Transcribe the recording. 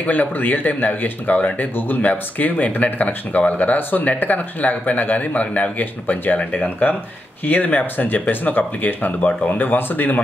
వెళ్ళినప్పుడు real time navigation కావాలంటే Google మ్యాప్స్కి internet connection కావాలి కదా. So net connection లేకపోయినా కానీ మనకు నావిగేషన్ పనిచేయాలంటే కనుక here maps అని చెప్పేసి ఒక అప్లికేషన్ అందుబాటులో ఉంది. వన్స్ దీన్ని మనం